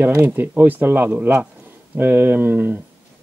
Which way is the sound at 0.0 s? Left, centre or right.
Right.